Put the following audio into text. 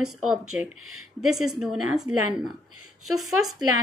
Object. This is known as landmark. So first